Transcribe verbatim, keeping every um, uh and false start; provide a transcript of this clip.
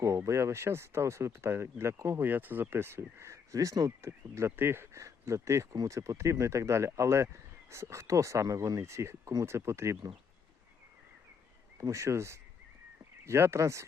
Кого? Бо я весь час ставив собі питання, для кого я це записую? Звісно, типу, для тих, для тих, кому це потрібно і так далі. Але хто саме вони, ці, кому це потрібно? Тому що я транс...